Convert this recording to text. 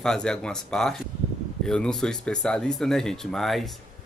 Fazer algumas partes. Eu não sou especialista, né, gente? Mas